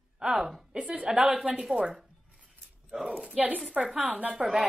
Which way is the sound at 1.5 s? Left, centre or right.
Centre.